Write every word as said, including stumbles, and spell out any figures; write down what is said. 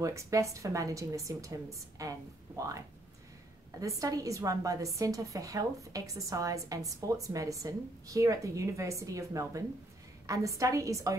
Works best for managing the symptoms and why. The study is run by the Centre for Health, Exercise and Sports Medicine here at the University of Melbourne, and the study is open.